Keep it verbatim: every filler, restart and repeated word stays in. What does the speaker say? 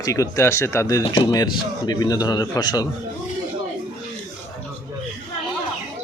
বিক্রি করতে আসে তাদের জুমের বিভিন্ন ধরনের ফসল।